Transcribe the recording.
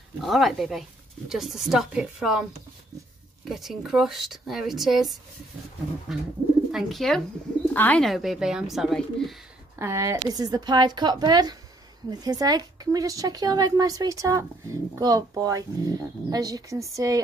All right, baby, just to stop it from getting crushed. There it is. Thank you. I know, baby, I'm sorry. This is the pied cockbird with his egg. Can we just check your egg, my sweetheart? Good boy. As you can see,